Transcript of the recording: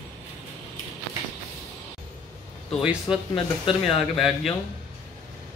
तो इस वक्त मैं दफ्तर में आके बैठ गया हूँ।